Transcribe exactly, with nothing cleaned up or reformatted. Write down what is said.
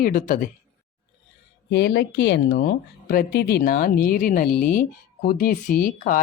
ಇಡುತ್ತದೆ. ಏಲಕ್ಕಿಯನ್ನು ಪ್ರತಿದಿನ ನೀರಿನಲ್ಲಿ ಕುದಿಸಿ.